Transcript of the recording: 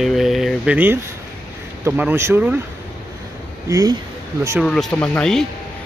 Venir, tomar un shuttle y los shuttles los toman ahí.